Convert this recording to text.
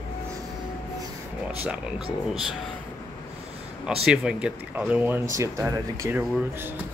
Watch that one close. I'll see if I can get the other one, see if that indicator works.